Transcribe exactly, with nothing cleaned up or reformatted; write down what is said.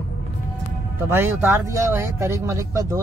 तो भाई उतार दिया वही तरीक मलिक पर दो।